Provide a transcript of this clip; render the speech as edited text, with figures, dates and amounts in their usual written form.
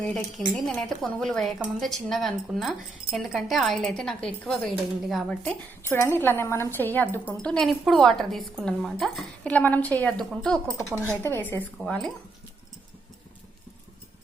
వేడెక్కింది. నేనైతే పునుగులు వేయకముందే చిన్నగా అనుకున్నా, ఎందుకంటే ఆయిల్ అయితే నాకు ఎక్కువ వేడైంది కాబట్టి. చూడండి, ఇట్లా మనం చెయ్యి అద్దుకుంటూ, నేను ఇప్పుడు వాటర్ తీసుకున్నాను అనమాట. ఇట్లా మనం చెయ్యి అద్దుకుంటూ ఒక్కొక్క పునుగు అయితే వేసేసుకోవాలి.